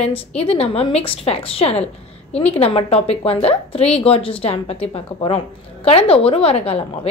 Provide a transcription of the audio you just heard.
Friends, இது நம்ம mixed facts channel. இன்றைக்கி நம்ம டாபிக் வந்து 3 கோர்ஜஸ் டேம் பற்றி பார்க்க போகிறோம். கடந்த ஒரு வார காலமாகவே